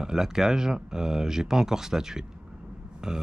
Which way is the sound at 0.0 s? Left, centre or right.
Centre.